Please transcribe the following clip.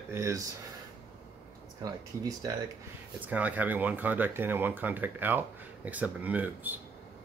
It's kind of like TV static. It's kind of like having one contact in and one contact out, except it moves.